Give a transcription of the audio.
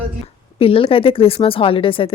పిల్లలకైతే Christmas holidays అయితే.